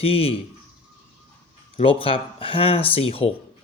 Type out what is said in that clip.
ที่ ลบครับ 546